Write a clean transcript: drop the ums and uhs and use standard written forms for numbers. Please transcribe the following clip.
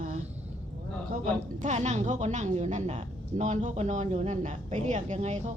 เขาก็ถ้านั่งเขาก็นั่งอยู่นั่นน่ะ นอนเขาก็นอนอยู่นั่นน่ะ ไปเรียกยังไงเขา